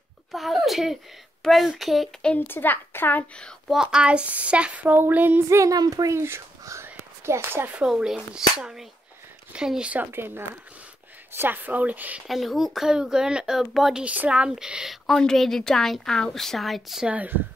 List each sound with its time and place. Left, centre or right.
0.3 s a sound: centre
1.4 s a woman's voice: centre
2.3 s speech: left
3.6 s speech: centre; by 5.4 s right
5.5 s speech: right
6.1 s speech: right
6.6 s whispering: right
7.9 s speech: centre
10.1 s speech: right
12.3 s speech: centre
14.0 s speech: right
14.5 s speech: centre
15.0 s a woman's voice: centre
17.0 s speech: right